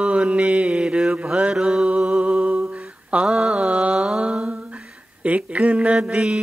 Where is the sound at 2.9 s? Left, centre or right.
Right.